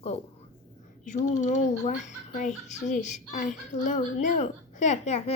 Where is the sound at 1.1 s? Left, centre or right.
Left.